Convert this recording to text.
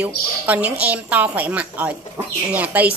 Còn những em to khỏe mạnh ở nhà Tây.